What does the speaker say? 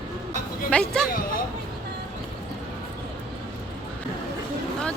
맛있죠?